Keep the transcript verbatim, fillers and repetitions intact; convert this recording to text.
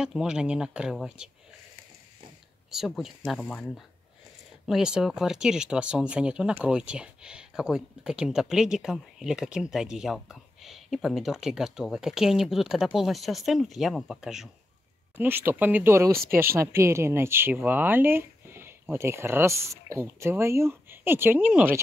Можно не накрывать. Все будет нормально. Но если вы в квартире, что у вас солнца нету, накройте какой, каким-то пледиком или каким-то одеялком. И помидорки готовы. Какие они будут, когда полностью остынут, я вам покажу. Ну что, помидоры успешно переночевали. Вот я их раскутываю. Эти немножечко.